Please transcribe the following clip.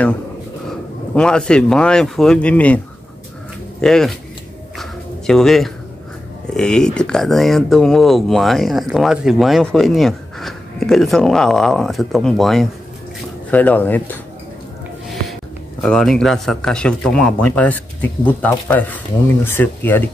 Tomar esse banho, foi, menino. Chega. Deixa eu ver. Eita, cada um tomou banho. Tomar esse banho foi, ninho. Fica de uma você toma um banho. Fedorento. Agora, engraçado, o cachorro toma banho, parece que tem que botar o perfume, não sei o que é de.